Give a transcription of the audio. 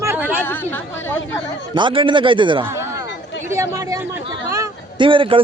4 ಗಂಟೆಯಿಂದ ಕಾಯ್ತಿದ್ದೀರಾ? ಟಿವಿಯಲ್ಲಿ ಕಳಿಸ್.